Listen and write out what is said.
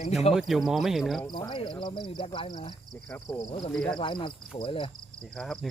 ยังมืดอยู่มองไม่เห็นครับ มองไม่เห็นเราไม่มี black light มา นี่ครับผม โอ้ยแต่มี black light มาสวยเลย นี่ครับ